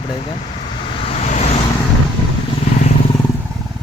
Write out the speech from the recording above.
ఇప్పుడైతే.